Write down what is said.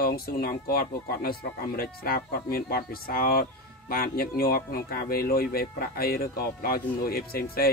ងសួរនាំគាត់ ព្រោះគាត់នៅស្រុកអាមេរិកស្រាប់ គាត់មានបទពិសោធន៍បាទញឹកញាប់ក្នុងការវេរលុយវេរប្រាក់អី ឬក៏ផ្ដល់ជំនួយអីផ្សេងផ្សេង។